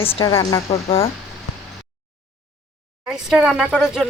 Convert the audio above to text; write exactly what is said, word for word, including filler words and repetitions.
রাইসটা রান্না করব। রাইসটা রান্না করার জন্য।